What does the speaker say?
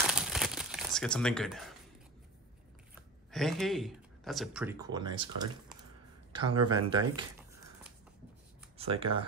Let's get something good. Hey, that's a pretty cool, nice card. Tyler Van Dyke. It's like a